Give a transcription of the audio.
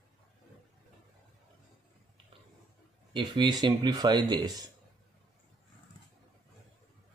If we simplify this,